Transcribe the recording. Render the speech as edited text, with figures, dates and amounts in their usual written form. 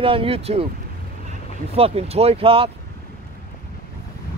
On YouTube. You fucking toy cop.